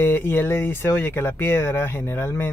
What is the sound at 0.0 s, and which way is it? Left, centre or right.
Speech, left.